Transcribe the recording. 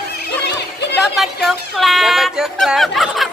Dapat coklat. Dapat coklat.